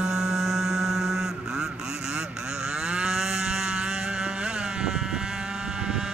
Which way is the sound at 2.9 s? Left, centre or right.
Centre.